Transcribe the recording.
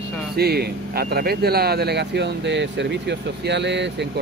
Sí, a través de la Delegación de Servicios Sociales en